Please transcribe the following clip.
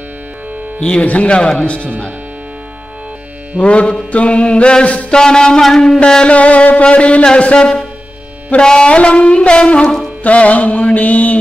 ఈ విధంగా వర్ణిస్తున్నారు. ఉత్తుంగస్తనమండలోపరిలసత్ ప్రాలంబముక్తామణి.